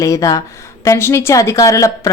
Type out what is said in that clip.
లేదా? పెన్షన్ ఇచ్చే అధికారుల.